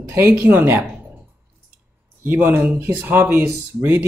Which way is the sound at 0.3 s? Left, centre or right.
Right.